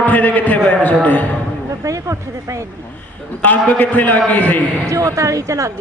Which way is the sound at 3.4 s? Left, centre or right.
Left.